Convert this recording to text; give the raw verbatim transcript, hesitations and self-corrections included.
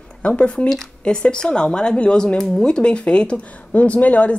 É um perfume excepcional, maravilhoso mesmo, muito bem feito, um dos melhores.